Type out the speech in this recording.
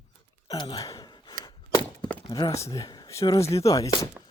Ана. Раз, де. Все розлітається.